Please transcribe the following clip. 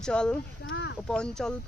উপ অঞ্চল।